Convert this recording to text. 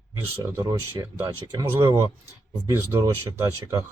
Більш дорожчі датчики. Можливо, в більш дорожчих датчиках.